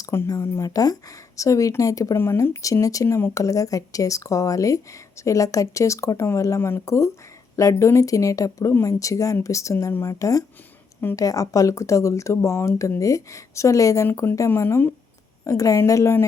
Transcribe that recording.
చేసుకుంటున్నాం అనమాట. సో వీటిని అయితే ఇప్పుడు మనం చిన్న చిన్న ముక్కలుగా కట్ చేసుకోవాలి. సో ఇలా కట్ చేసుకోవటం వల్ల మనకు లడ్డూని తినేటప్పుడు మంచిగా అనిపిస్తుంది అనమాట. అంటే ఆ పలుకు తగులుతూ బాగుంటుంది. సో లేదనుకుంటే మనం గ్రైండర్లోనే.